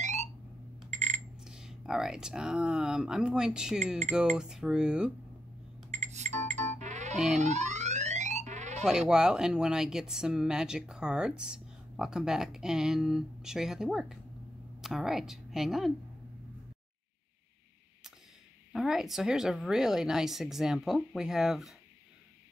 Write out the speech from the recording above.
All right, I'm going to go through and play a while, and when I get some magic cards, I'll come back and show you how they work. All right, hang on. All right, so here's a really nice example. We have